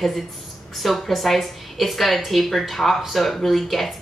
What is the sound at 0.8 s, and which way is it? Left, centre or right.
Speech, centre.